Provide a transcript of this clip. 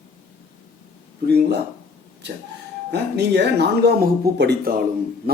புரியுதுங்களா? சரி, நீங்கள் 4ஆம் வகுப்பு படித்தாலும்.